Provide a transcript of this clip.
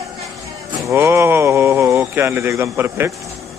हो, ओके आणले ते एकदम परफेक्ट.